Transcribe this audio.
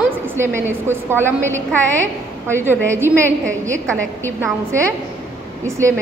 इसलिए मैंने इसको इस कॉलम में लिखा है। और ये जो रेजिमेंट है ये कलेक्टिव नाउन्स है, इसलिए।